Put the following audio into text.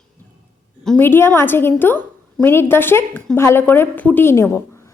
Medium আছে কিন্তু minute 10 ভালো করে ফুটিয়ে নেব।